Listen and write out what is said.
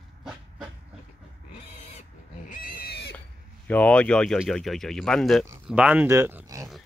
Ja, ja, ja, ja, ja, ja, Bande, Bande.